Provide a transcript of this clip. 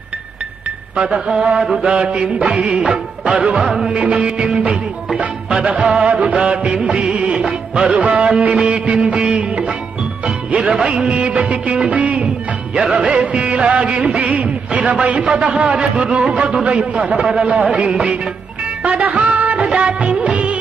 16 దాటింది పరువాన్ని మీటింది, 16 దాటింది పరువాన్ని మీటింది, 20 వెతికింది ఎర్రవేసి లాగింది, 20 16 ఎదురు బదులై పరపరలాడింది. 16 దాటింది.